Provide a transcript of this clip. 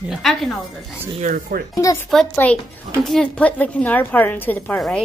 Yeah. I can hold the thing. So you gotta record it. You can just put like another part into the part, right?